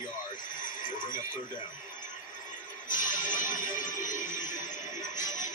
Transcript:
Yard. Will bring up third down.